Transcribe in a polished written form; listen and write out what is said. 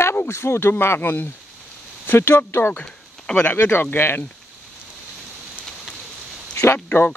Werbungsfoto machen. För TopDog. Aver dat wird doch gahn. Slappdog.